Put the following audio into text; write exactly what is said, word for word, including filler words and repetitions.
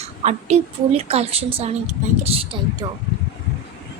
അടിപൊളി കളക്ഷൻസ് ആണ്. എനിക്ക് ഭയങ്കര ഇഷ്ടമായിട്ടോ.